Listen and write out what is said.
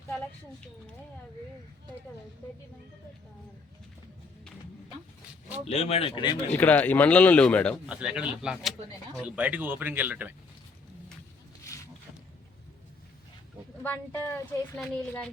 Collections ఉన్నాయి, అవి పెట్టలేదు, పెట్టినాక పెట్టాలి. లేవు మేడం, ఇక్కడ ఏం లేవు. ఇక్కడ ఈ మండలంలో లేవు మేడం. అసలు ఎక్కడ లేవు. బయటకు ఓపెనింగ్ వెళ్ళటమే. వంట చేసిన నీళ్ళు కానీ.